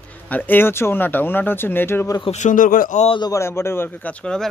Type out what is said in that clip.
আর এই হচ্ছে ওনাটা, ওনাটা হচ্ছে নেটের উপরে খুব সুন্দর করে all over embroidery ওয়ার্কের কাজ করা হবে।